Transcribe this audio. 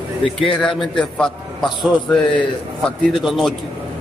De qué realmente pasó ese fatídico noche.